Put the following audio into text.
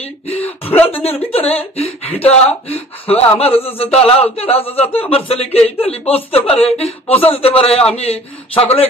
15 দিনের ভিতরে এটা আমার যে দালাল তারা যাতে আমার ছেলেকে ইতালি পৌঁছতে পারে, পৌঁছা দিতে পারে, আমি সকলের।